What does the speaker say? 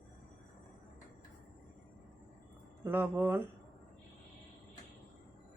লবণ।